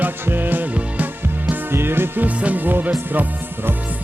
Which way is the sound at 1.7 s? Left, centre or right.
Right.